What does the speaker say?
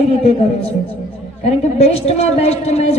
રીતે કરો છો? કારણ કે બેસ્ટમાં બેસ્ટ મેં.